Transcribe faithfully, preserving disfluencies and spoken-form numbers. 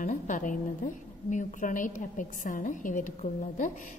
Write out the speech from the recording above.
പറയുന്നത്. മ്യൂക്രോണേറ്റ് അപ്പെക്സ് ആണ് ഇവർക്കുള്ളത്.